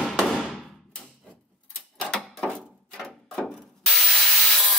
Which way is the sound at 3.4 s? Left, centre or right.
Centre.